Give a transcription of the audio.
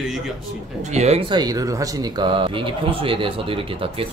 얘기할 수 있는. 혹시 여행사에 일을 하시니까 비행기 평수에 대해서도 이렇게 다.